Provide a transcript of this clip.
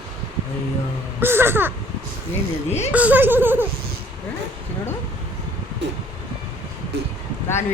అయ్యో, ఏంది అది? చిన్నోడు దాని.